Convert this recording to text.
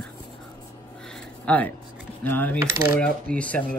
Alright, now let me fold out these 7.